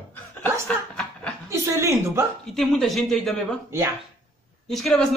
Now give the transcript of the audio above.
Lá está. Isso é lindo, pá. E tem muita gente aí também, pá. Yeah. Inscreva-se no